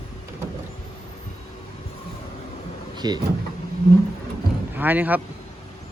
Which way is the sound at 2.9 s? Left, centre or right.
Centre.